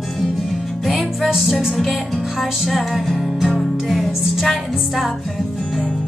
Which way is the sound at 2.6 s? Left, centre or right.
Centre.